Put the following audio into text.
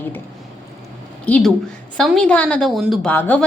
ಇದು ಸಂವಿಧಾನದ ಒಂದು ಭಾಗವನ್ನೇ.